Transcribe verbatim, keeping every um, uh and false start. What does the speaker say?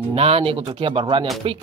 Nane kutokea barani Afrika.